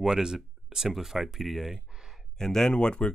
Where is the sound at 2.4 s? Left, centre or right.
Centre.